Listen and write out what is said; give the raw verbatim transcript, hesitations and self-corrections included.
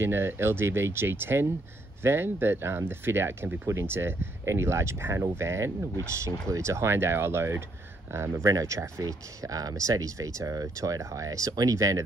In a L D V G ten van, but um, the fit out can be put into any large panel van, which includes a Hyundai iLoad, um, a Renault Trafic, uh, Mercedes Vito, Toyota Hiace, so any van of